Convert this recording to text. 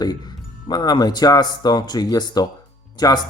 Mamy ciasto, czyli jest to ciasto.